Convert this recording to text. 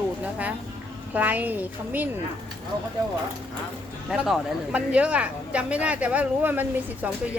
ตรนะคะไพลขมิ้น แม่ต่อได้เลย มันเยอะอ่ะจำไม่ได้แต่ว่ารู้ว่ามันมี12ตัว